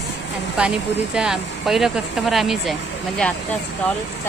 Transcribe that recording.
आणि पाणीपुरीचा पहिलं कस्टमर आम्हीच आहे, म्हणजे आत्ता स्टॉल.